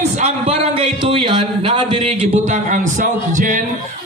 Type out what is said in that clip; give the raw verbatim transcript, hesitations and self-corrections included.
Ang Barangay Tuyan, naa diri gibutang ang South Gen.